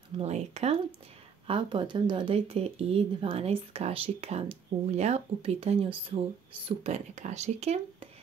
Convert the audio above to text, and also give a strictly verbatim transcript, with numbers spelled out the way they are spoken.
mleka, a potom dodajte i dvanaest kašika ulja, u pitanju su supene kašike.